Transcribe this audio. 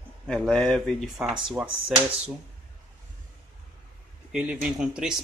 É leve, de fácil acesso. Ele vem com três